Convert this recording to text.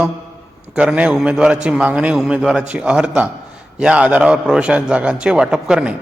करणे, उमेदवाराची मागणी, उमेदवाराची अर्हता या आधारावर प्रवेशाच्या जागांचे वाटप करणे.